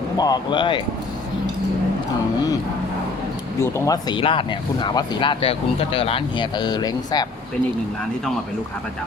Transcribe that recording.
บอกเลย อยู่ตรงวัดศรีราชเนี่ย คุณหาวัดศรีราชเจอคุณก็เจอร้านเฮียตือเล้งแซบเป็นอีกหนึ่งร้านที่ต้องมาเป็นลูกค้าประจำ